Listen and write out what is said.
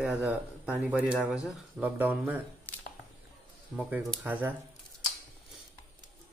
आज पानी परिरहेको छ लकडाउनमा मकैको खाजा।